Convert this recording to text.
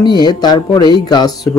নিয়ে তারপরেই গাছ।